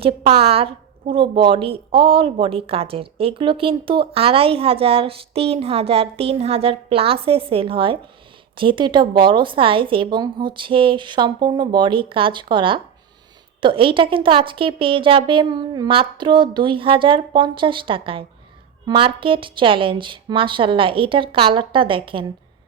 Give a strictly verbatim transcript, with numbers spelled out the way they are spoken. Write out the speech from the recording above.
যে পার, পুরো body, all body কাজের। এগুলো কিন্তু আড়াই হাজার, তিন হাজার, তিন হাজার প্লাসে সেল হয়। যেহেতু এটা বড় সাইজ এবং হচ্ছে সম্পূর্ণ বডি কাজ করা, তো এইটা কিন্তু আজকে পেয়ে যাবে মাত্র দুই হাজার পঞ্চাশ টাকায়। মার্কেট চ্যালেঞ্জ, মাশাল্লাহ। এটার কালারটা দেখেন।